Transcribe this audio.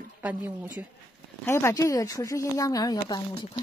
搬进屋去，还要把这个这些秧苗也要搬屋去，快。